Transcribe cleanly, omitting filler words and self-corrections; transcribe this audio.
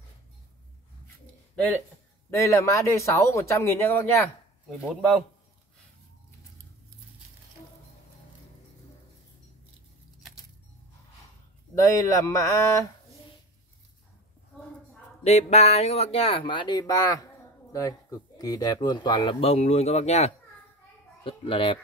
Đây là mã D6 100.000 nha các bác nha. 14 bông. Đây là mã D3 nha các bác nha, mã D3. Đây, cực kỳ đẹp luôn, toàn là bông luôn các bác nha. Rất là đẹp.